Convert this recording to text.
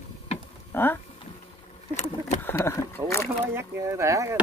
Đó. Ủa mới nhắc thẻ.